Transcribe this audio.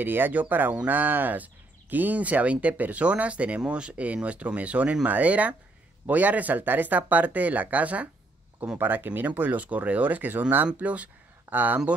Diría yo para unas 15 a 20 personas. Tenemos nuestro mesón en madera. Voy a resaltar esta parte de la casa como para que miren pues los corredores que son amplios a ambos.